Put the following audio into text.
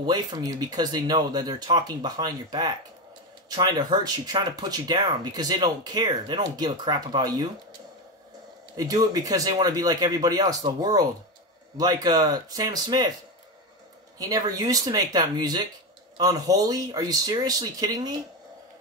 Away from you because they know that they're talking behind your back, trying to hurt you, trying to put you down because they don't care. They don't give a crap about you. They do it because they want to be like everybody else, the world. Like Sam Smith. He never used to make that music. Unholy? Are you seriously kidding me?